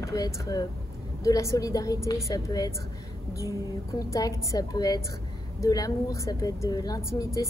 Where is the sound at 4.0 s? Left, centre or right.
Centre.